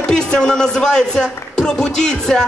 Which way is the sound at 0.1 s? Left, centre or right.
Centre.